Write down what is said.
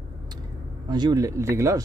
غنجيو لل réglage.